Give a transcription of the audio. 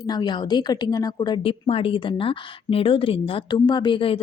ನಾವು ಯಾವುದೇ ಕಟ್ಟಿಂಗನ್ನು ಕೂಡ ಡಿಪ್ ಮಾಡಿ ಇದನ್ನು ನೆಡೋದ್ರಿಂದ ತುಂಬ ಬೇಗ.